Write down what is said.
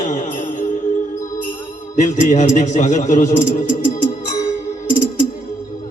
દિલથી હાર્દિક સ્વાગત કરું છું.